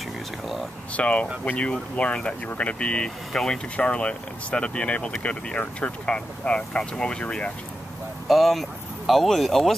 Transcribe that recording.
Music a lot. So when you learned that you were going to be going to Charlotte instead of being able to go to the Eric Church concert, what was your reaction? I wasn't.